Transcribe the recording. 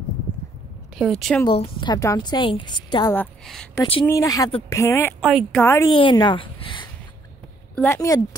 Taylor Trimble kept on saying, Stella, but you need to have a parent or a guardian. Let me.